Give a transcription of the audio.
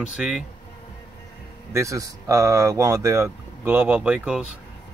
This is one of the global vehicles.